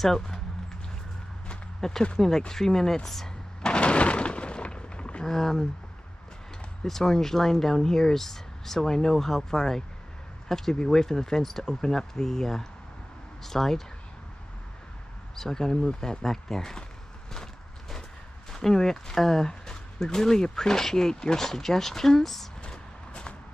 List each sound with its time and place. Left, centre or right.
0.0 s speech: centre
1.8 s speech: centre
3.6 s a sound: left
5.2 s speech: centre
6.8 s speech: centre
15.3 s speech: centre
18.5 s speech: centre
22.7 s vehicle: left